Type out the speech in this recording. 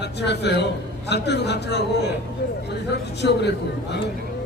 같이 갔어요. 갈 때도 같이 가고 저기 현지 취업을 했고 나는.